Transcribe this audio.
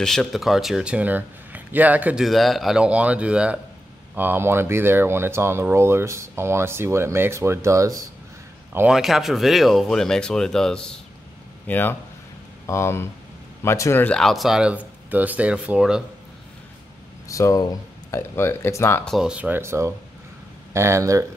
Just ship the car to your tuner. Yeah, I could do that. I don't want to do that. I want to be there when it's on the rollers. I want to see what it makes, what it does. I want to capture video of what it makes, what it does. You know? My tuner's outside of the state of Florida. So it's not close, right? So, and there,